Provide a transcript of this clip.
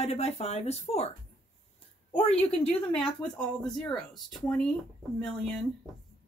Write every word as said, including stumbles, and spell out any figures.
Divided by five is four. Or you can do the math with all the zeros. twenty million.